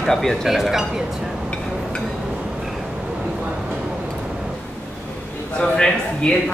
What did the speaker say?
काफ़ी अच्छा लगा। काफ़ी अच्छा है। सो फ्रेंड्स, ये था।